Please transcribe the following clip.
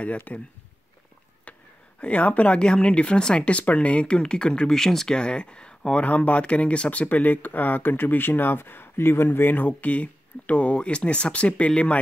जाते हैं। यहाँ पर आगे हमने डिफरेंट साइंटिस्ट पढ़ने हैं कि उनकी कंट्रीब्यूशंस क्या है, और हम बात करेंगे सबसे पहले कंट्रीब्यूशन ऑफ लीवन when hook की। तो इसने सबसे पहले।